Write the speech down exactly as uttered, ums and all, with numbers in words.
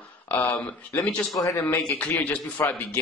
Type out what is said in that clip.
Um, let me just go ahead and make it clear just before I begin.